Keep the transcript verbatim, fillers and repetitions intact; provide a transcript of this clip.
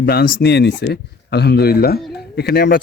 Branch নিয়ে নিছে আলহামদুলিল্লাহ। এখানে আমরা।